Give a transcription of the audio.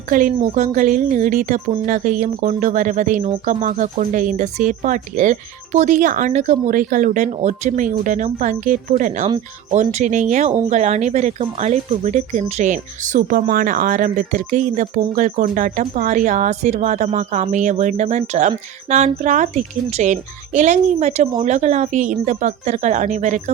மக்களின் முகங்களில் நீடித்த புன்னகையும் கொண்டு வருவதை நோக்கமாக கொண்ட இந்த செயற்பாட்டில் புதிய அணுகுமுறைகளுடன் ஒற்றுமையுடனும் பங்கேற்புடனும் ஒன்றிணைய உங்கள் அனைவருக்கும் அழைப்பு விடுக்கின்றேன். சுபமான ஆரம்பத்திற்கு இந்த பொங்கல் கொண்டாட்டம் பாரிய ஆசீர்வாதமாக அமைய வேண்டும் என்று நான் பிரார்த்திக்கின்றேன். இலங்கை மற்றும் உலகளாவிய இந்த பக்தர்கள் அனைவருக்கும்.